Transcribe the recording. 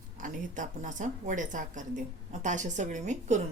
आणि इथं आपण असा वड्याचा आकार देऊ. आता असे सगळे मी करून.